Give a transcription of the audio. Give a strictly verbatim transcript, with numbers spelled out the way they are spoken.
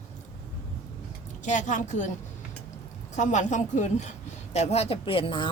แช่ข้ามคืน ข้ามวันข้ามคืน แต่ว่าจะเปลี่ยนน้ำ